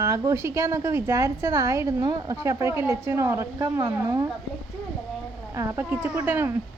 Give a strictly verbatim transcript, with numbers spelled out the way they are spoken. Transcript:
ആഘോഷിക്കാന്നൊക്കെ വിചാരിച്ചതായിരുന്നു. പക്ഷെ അപ്പോഴേക്കും ലച്ചുവിന് ഉറക്കം വന്നു. ആ, അപ്പോൾ കിച്ചുക്കുട്ടനും.